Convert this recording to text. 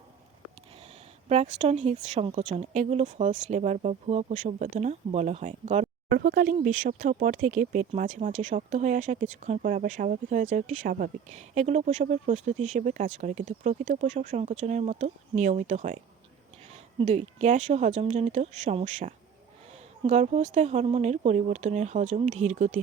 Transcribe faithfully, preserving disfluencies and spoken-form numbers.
ব্রাক্সটন Higgs সংকোচন, এগুলো false labour বা ভুয়া প্রসব বেদনা বলা হয়। গর্ভকালীন বিশ সপ্তাহ পর থেকে পেট মাঝে মাঝে শক্ত হয়ে আসা, কিছুক্ষণ পর আবার স্বাভাবিক হয়ে যাওয়া একটি স্বাভাবিক। এগুলো প্রসবের প্রস্তুতি হিসেবে কাজ করে, কিন্তু প্রকৃত প্রসব সংকোচনের মতো নিয়মিত হয়। দুই, গ্যাস ও হজমজনিত সমস্যা। গর্ভাবস্থায় হরমোনের পরিবর্তনের হজম ধীরগতি।